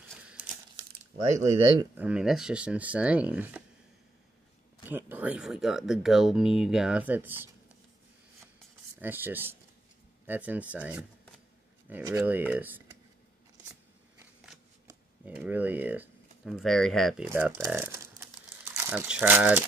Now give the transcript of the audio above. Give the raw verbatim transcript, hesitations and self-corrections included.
Lately, they, I mean, that's just insane. Can't believe we got the gold Mew, guys. That's, that's just, that's insane. It really is. It really is. I'm very happy about that. I've tried.